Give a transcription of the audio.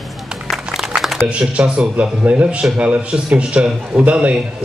Lepszych czasów dla tych najlepszych, ale wszystkim życzę udanej.